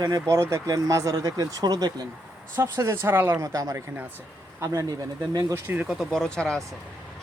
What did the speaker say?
বড় দেখলেন, মাঝারও দেখলেন, ছোট দেখলেন, সব সাইজের ছাড়া আল্লাহর মতো আমার এখানে আছে, আপনারা নেবেন। এদের ম্যাঙ্গোস্টিনের কত বড় ছাড়া আছে।